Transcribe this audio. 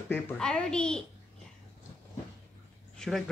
Paper. I already. Should I?